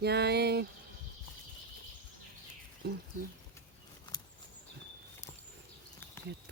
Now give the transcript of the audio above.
ใหญ่ เห็ด